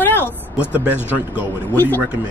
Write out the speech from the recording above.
What else? What's the best drink to go with it? What do you recommend?